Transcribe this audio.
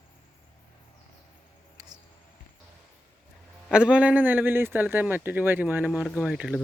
അതുപോലെ തന്നെ നിലവിൽ ഈ സ്ഥലത്തെ മറ്റൊരു വരുമാന മാർഗ്ഗമായിട്ടുള്ളത്